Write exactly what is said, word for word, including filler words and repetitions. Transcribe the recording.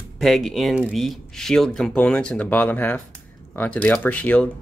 Peg in the shield components in the bottom half onto the upper shield.